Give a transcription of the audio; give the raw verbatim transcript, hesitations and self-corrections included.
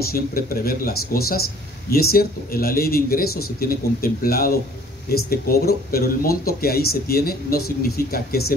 Siempre prever las cosas, y es cierto, en la ley de ingresos se tiene contemplado este cobro, pero el monto que ahí se tiene no significa que ese